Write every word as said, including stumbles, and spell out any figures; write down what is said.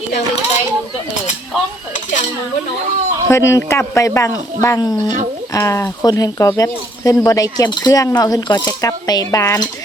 เพิ่นกลับไปบางบางอ่าคนเพิ่นก็แบบเพิ่นบ่ได้เกียมเครื่องเนาะเพิ่นก็จะกลับไปบ้าน.